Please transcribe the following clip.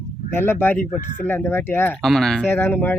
வெள்ளம் பாதிக்கப்பட்டுச்சுல்ல அந்த வாட்டியா? ஆமாண்ணே. சேதான மழை.